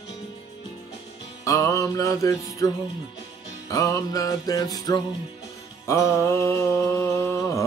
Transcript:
I'm not that strong. I'm not that strong.